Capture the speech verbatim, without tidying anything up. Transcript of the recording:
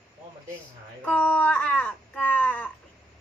เพราะมันเด้งหายไป กออากา